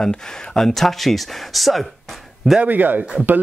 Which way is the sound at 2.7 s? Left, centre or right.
Right.